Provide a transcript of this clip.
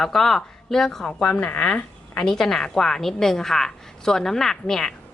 แล้วก็เรื่องของความหนา อันนี้จะหนากว่านิดนึงค่ะ ส่วนน้ำหนักเนี่ย